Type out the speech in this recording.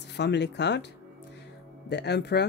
Family card, the Emperor.